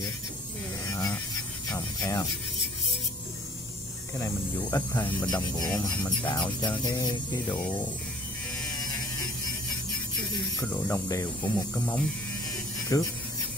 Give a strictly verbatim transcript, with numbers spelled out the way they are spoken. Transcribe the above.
Đó, không thấy không? Cái này mình dũa ít thôi, mình đồng bộ mà mình tạo cho cái cái độ cái độ đồng đều của một cái móng trước.